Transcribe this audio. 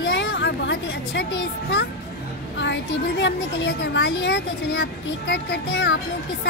है और बहुत ही अच्छा टेस्ट था और टेबल भी हमने क्लियर करवा लिया है। तो चलिए आप केक कट करते हैं आप लोग के साथ।